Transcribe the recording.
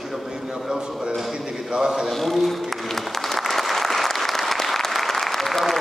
Quiero pedir un aplauso para la gente que trabaja en la MUNI. Que estamos.